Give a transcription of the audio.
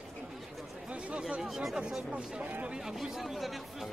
À Bruxelles, vous avez refusé.